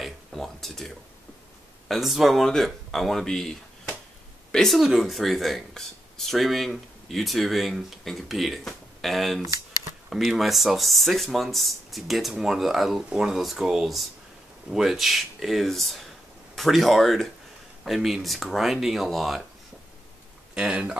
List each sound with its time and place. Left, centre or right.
0.0 s a sound: centre
1.9 s speech: centre
20.5 s speech: centre